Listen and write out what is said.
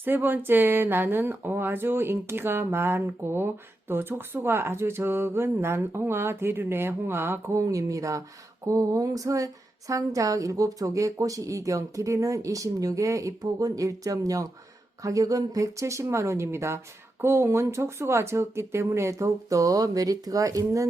세 번째 난은 아주 인기가 많고 또 촉수가 아주 적은 난 홍화 대륜의 홍화 고홍입니다. 고홍 상작 7촉에 꽃이 2경, 길이는 26에 잎폭은 1.0, 가격은 170만원입니다. 고홍은 촉수가 적기 때문에 더욱더 메리트가 있는